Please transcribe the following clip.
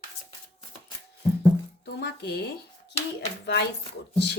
তোমাকে কি অ্যাডভাইস করছে?